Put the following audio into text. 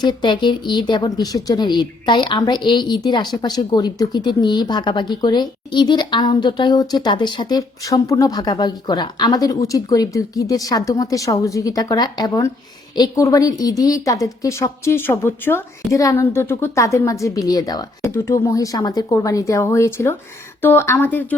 ত্যাগের ঈদ এবং বিসর্জনের ঈদ, তাই আমরা এই ঈদের আশেপাশে গরিব দুঃখীদের নিয়েই ভাগাভাগি করে ঈদের আনন্দটাই হচ্ছে তাদের সাথে সম্পূর্ণ ভাগাভাগি করা। আমাদের উচিত গরিব দুঃখীদের সাধ্যমতো সহযোগিতা করা এবং এই কোরবানির ঈদই তাদেরকে সবচেয়ে সর্বোচ্চ ঈদের আনন্দটুকু তাদের মাঝে বিলিয়ে দেওয়া। দুটো মহিষ আমাদের কোরবানি দেওয়া হয়েছিল। তো আমাদের।